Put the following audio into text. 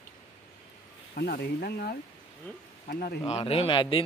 අන්න අර ඉඳන් ආවේ. අන්න අර අර මැද්දේ.